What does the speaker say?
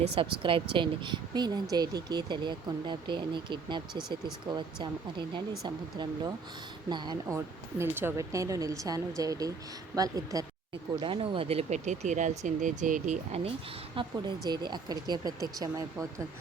Subscribe చేయండి. మీనా జైడీకి తెలియకుండా ప్రియని kidnap చేసి తీసుకువచ్చాము అని నడి సముద్రంలో నయన్ నిల్చోబెట్టి నేను నిలిచాను జైడీ, వాళ్ళిద్దరిని కూడా నువ్వు వదిలిపెట్టి తీరాల్సిందే జేడీ అని. అప్పుడే జేడీ అక్కడికే ప్రత్యక్షమైపోతుంది.